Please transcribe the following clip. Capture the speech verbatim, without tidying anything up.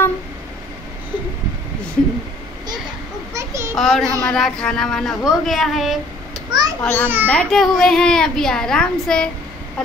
और हमारा खाना वाना हो गया है और हम बैठे हुए हैं अभी आराम से। और।